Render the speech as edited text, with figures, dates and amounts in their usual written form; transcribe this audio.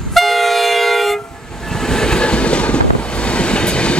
(no speech)